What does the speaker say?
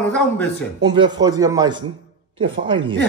Uns auch ein bisschen. Und wer freut sich am meisten? Der Verein hier.